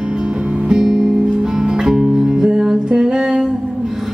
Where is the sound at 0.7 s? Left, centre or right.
Centre.